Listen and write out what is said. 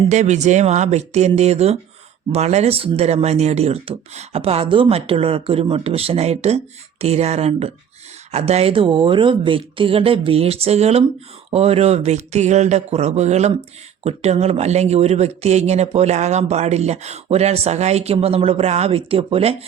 എന്റെ വിജയം ആ വ്യക്തി എന്ത് ചെയ്തു? വളരെ സുന്ദരമായി നേടിയെടുത്തു. അപ്പോൾ അതും മറ്റുള്ളവർക്കൊരു മോട്ടിവേഷനായിട്ട് തീരാറുണ്ട്. അതായത് ഓരോ വ്യക്തികളുടെ വീഴ്ചകളും ഓരോ വ്യക്തികളുടെ കുറവുകളും കുറ്റങ്ങളും, അല്ലെങ്കിൽ ഒരു വ്യക്തിയെ ഇങ്ങനെ പോലെ ആകാൻ പാടില്ല, ഒരാൾ സഹായിക്കുമ്പോൾ നമ്മൾ പറയും ആ വ്യക്തിയെ പോലെ.